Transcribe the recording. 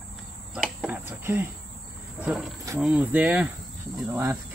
But that's okay. So we're almost there. Should be the last.